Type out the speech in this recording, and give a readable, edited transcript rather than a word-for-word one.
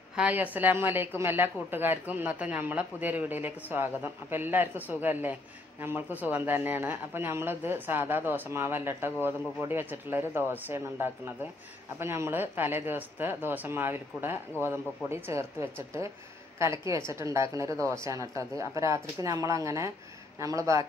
Hi, അസ്സലാമു അലൈക്കും എല്ലാ കൂട്ടുകാർക്കും ഇന്നത്തെ നമ്മളെ പുതിയൊരു വീഡിയോയിലേക്ക് സ്വാഗതം. അപ്പോൾ എല്ലാവർക്കും സുഖമല്ലേ? നമ്മൾക്ക് സുഖം തന്നെയാണ്. അപ്പോൾ നമ്മളിത് സാധാ ദോശമാവല്ല കേട്ടോ, ഗോതമ്പ് പൊടി വെച്ചിട്ടുള്ളൊരു ദോശയാണ് ഉണ്ടാക്കുന്നത്. അപ്പോൾ നമ്മൾ തലേ ദിവസത്തെ ദോശമാവിൽ കൂടെ ഗോതമ്പ് പൊടി ചേർത്ത് വെച്ചിട്ട് കലക്കി വെച്ചിട്ട് ഉണ്ടാക്കുന്നൊരു ദോശയാണ് കേട്ടോ അത്. അപ്പോൾ രാത്രിക്ക് നമ്മളങ്ങനെ നമ്മൾ ബാക്കി